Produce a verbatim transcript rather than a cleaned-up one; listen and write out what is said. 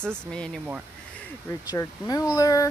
Me anymore. Richard Mueller.